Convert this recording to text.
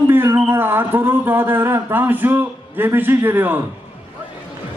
11 numara Ertuğrul Dağdevren Tanju Gemici geliyor.